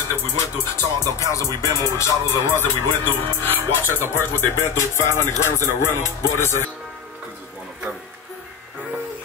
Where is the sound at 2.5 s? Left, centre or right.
Left.